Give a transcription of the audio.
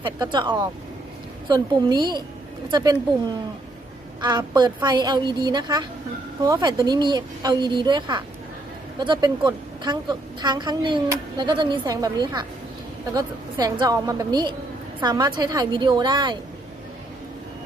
แฟลชก็จะออก ส่วนปุ่มนี้จะเป็นปุ่ม เปิดไฟ LED นะคะ เพราะว่าแฟลชตัวนี้มี LED ด้วยค่ะ ก็จะเป็นกดครั้งค้างครั้งหนึ่งแล้วก็จะมีแสงแบบนี้ค่ะ แล้วก็แสงจะออกมาแบบนี้ สามารถใช้ถ่ายวิดีโอได้